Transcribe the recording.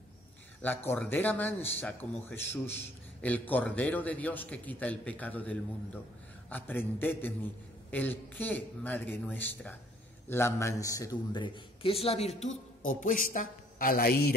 La cordera mansa como Jesús, el Cordero de Dios que quita el pecado del mundo. Aprended de mí. ¿El qué, Madre nuestra? La mansedumbre, que es la virtud opuesta a la ira.